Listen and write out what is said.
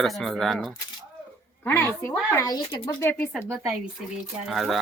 સરસ મજાનું. ઘણાય છે હો, પણ આ એક એક બબ્બે પીસ જ બતાવી છે બે અત્યારે. હા.